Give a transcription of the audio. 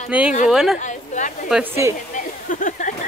Ninguna. Pues sí.